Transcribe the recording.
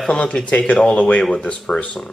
Definitely take it all away with this person.